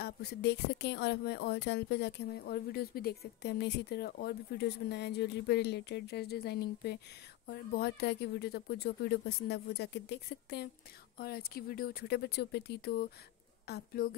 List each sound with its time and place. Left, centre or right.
0.0 s speech: left